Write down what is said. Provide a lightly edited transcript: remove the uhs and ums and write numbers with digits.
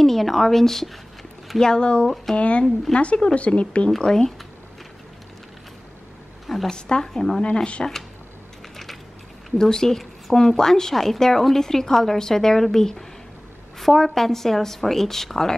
Neon orange, yellow, and nasiguro sa ni pink, oy. Ah, basta, kay mao na na siya. Dusi. Kung kuan siya, if there are only three colors, so there will be four pencils for each color.